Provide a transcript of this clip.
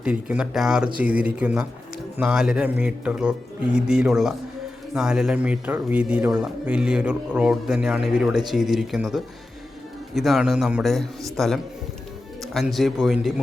ഇട്ടിരിക്കുന്ന ടാർ ചെയ്തിരിക്കുന്ന 4.5 metre വീതിയിലുള്ള 4.5 metre വീതിയിലുള്ള വലിയൊരു റോഡ് തന്നെയാണ് ഇവരിവിടെ ചെയ്തിരിക്കുന്നത്. ഇതാണ് നമ്മുടെ സ്ഥലം. 5.